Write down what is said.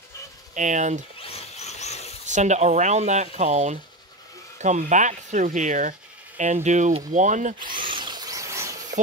and send it around that cone, come back through here, and do one